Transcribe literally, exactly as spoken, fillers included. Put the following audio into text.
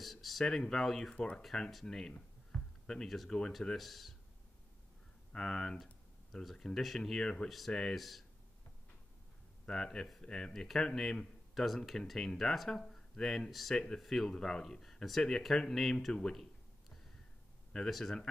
Setting value for account name. Let me just go into this, and there's a condition here which says that if um, the account name doesn't contain data, then set the field value and set the account name to Wiggy. Now this is an